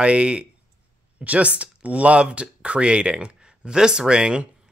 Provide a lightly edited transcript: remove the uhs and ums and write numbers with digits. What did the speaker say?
I just loved creating. This ring.